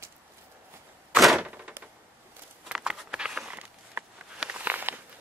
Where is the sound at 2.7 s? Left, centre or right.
Centre.